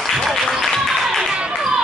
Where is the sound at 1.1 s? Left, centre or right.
Centre.